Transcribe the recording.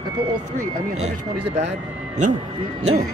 I bought all three. I mean, 120, is it bad? No, no.